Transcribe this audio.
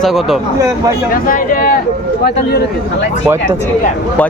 কত?